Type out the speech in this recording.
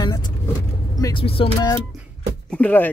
That makes me so mad. What did I